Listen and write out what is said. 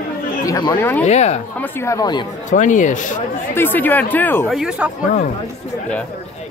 Do you have money on you? Yeah. How much do you have on you? 20-ish. I thought you said you had two. Are you a sophomore? No. Yeah.